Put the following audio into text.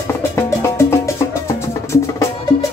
(no speech)